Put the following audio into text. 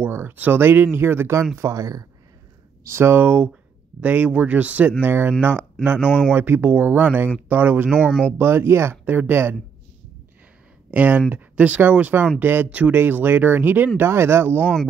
Were, so they didn't hear the gunfire. So they were just sitting there and not knowing why people were running, thought it was normal, but yeah, they're dead. And this guy was found dead 2 days later, and he didn't die that long.